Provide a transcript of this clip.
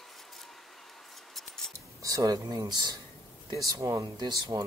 So that means this one, this one.